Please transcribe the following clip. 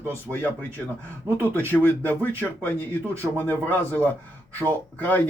Своя причина. Ну тут, очевидно, вичерпані, і тут, що мене вразило, що крайня.